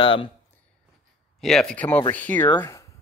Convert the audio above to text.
Yeah, if you come over here,